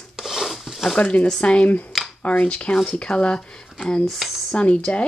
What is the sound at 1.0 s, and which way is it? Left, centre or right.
Speech, left.